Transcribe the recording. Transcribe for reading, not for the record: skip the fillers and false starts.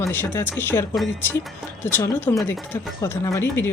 তোমাদের সাথে আজকে শেয়ার করে দিচ্ছি। তো চলো তোমরা দেখতে থাকো, কথা না বাড়িয়ে ভিডিও।